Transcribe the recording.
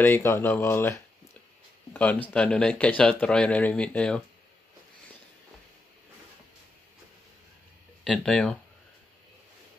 Pelikanavalle kans tämmönen kesätraileri video. Että joo.